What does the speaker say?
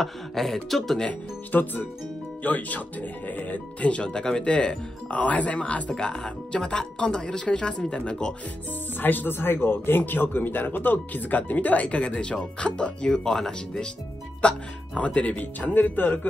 ちょっとね、一つ、よいしょってね、テンション高めて、おはようございますとか、じゃあまた今度はよろしくお願いしますみたいな、こう、最初と最後元気よくみたいなことを気遣ってみてはいかがでしょうかというお話でした。ハマテレビチャンネル登録。